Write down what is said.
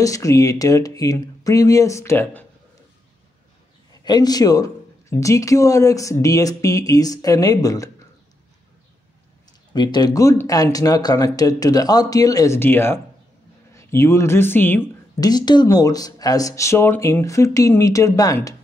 Just created in previous step. Ensure GQRX DSP is enabled. With a good antenna connected to the RTL SDR, you will receive digital modes as shown in 15-meter band.